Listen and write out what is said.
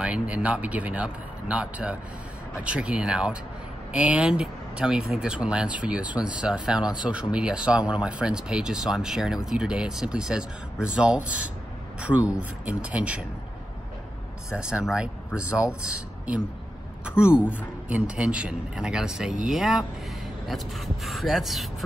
And not be giving up, not chickening out. And tell me if you think this one lands for you. This one's found on social media. I saw it on one of my friend's pages, so I'm sharing it with you today. It simply says, results prove intention. Does that sound right? Results improve intention. And I gotta say, yeah, that's